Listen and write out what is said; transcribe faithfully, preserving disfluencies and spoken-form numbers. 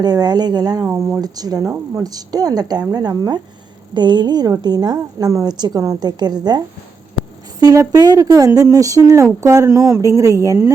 வேலைகளை நம்ம முடிச்சிடணும். முடிச்சுட்டு அந்த டைமில் நம்ம டெய்லி ரொட்டீனாக நம்ம வச்சுக்கணும் தைக்கிறத. சில பேருக்கு வந்து மிஷினில் உட்காரணும் அப்படிங்கிற எண்ணம்.